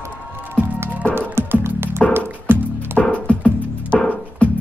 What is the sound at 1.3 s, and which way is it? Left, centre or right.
Music, right.